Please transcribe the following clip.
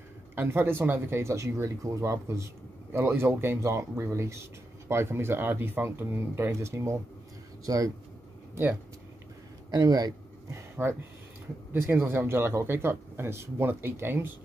And the fact that it's on Evercade is actually really cool as well, because a lot of these old games aren't re-released by companies that are defunct and don't exist anymore. So, yeah. Anyway, right. This game's obviously on Gedelec Arcade Cup, and it's one of 8 games.